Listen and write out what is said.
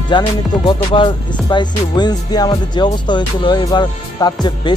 জানেনই তো গতবার স্পাইসি উইংস দিয়ে আমাদের যে অবস্থা হয়েছিল, এবার তার চেয়ে বেশি।